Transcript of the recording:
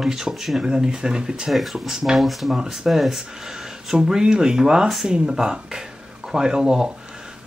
Touching it with anything if it takes up the smallest amount of space. So really you are seeing the back quite a lot.